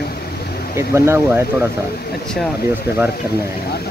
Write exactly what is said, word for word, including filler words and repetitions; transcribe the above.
एक बना हुआ है थोड़ा सा। अच्छा। अभी उस पर वर्क करना है।